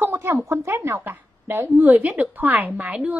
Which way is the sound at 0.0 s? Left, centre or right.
Right.